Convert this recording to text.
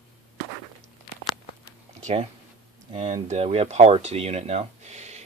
Okay, and we have power to the unit now.